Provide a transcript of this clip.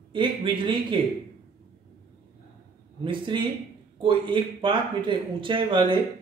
एक बिजली के मिस्त्री को एक 5 मीटर ऊंचाई वाले।